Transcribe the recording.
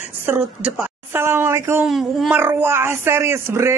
Serut depan. Assalamualaikum Marwah Series.